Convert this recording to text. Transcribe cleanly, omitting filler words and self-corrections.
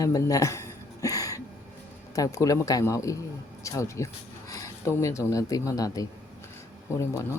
မနက်ကကိုလည်းမကင်ပါဘူး။အေး6ကြီးသုံးမင်းစုံနဲ့သိမှတ်တာသိဟိုရင်ပေါ့နော်။